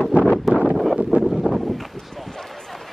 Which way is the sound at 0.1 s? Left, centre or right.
Right.